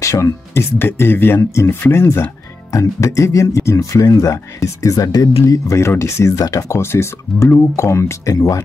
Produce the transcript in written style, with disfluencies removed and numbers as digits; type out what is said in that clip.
Is the avian influenza. And the avian influenza is a deadly viral disease that causes blue combs and